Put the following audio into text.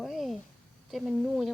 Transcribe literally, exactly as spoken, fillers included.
ยใจมันยู่จัง.